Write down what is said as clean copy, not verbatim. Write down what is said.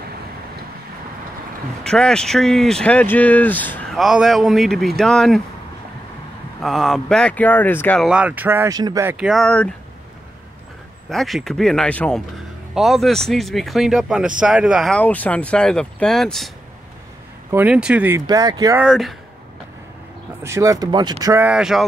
Trash trees, hedges, all that will need to be done. Backyard has got a lot of trash in the backyard. It actually could be a nice home. All this needs to be cleaned up on the side of the house, on the side of the fence. Going into the backyard, she left a bunch of trash. All